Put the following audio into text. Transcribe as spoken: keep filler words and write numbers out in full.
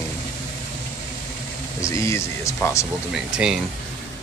As easy as possible to maintain.